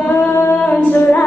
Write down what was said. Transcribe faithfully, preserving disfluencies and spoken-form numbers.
Learn to